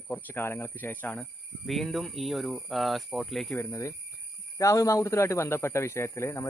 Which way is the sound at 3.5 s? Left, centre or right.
Left.